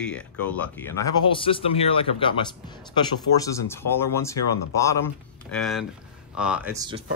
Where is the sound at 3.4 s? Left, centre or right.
Centre.